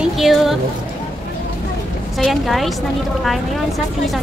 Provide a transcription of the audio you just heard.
Thank you. So, ayan guys, nandito po tayo ngayon sa Quezon.